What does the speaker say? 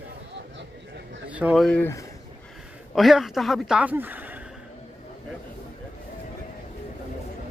Så, og her, der har vi Daffen.